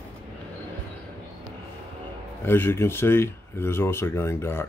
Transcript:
As you can see, it is also going dark.